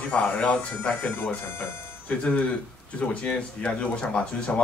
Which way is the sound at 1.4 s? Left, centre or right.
Left.